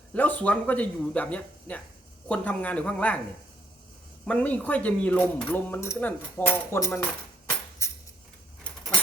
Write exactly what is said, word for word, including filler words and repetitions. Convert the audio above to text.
แล้วสวนมันก็จะอยู่แบบเนี้ยเนี่ย คนทำงานอยู่ข้างล่างเนี่ย มันไม่ค่อยจะมีลม ลมมันก็นั่น พอคนมัน